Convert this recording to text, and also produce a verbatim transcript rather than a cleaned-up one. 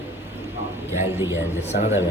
Geldi geldi. Sana da ver.